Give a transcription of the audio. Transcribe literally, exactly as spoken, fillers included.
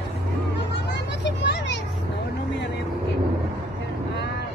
No, mamá, no te mueves. No, no, mira, ve porque. Ah.